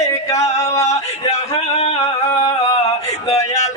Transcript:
গাওয়া দয়াল।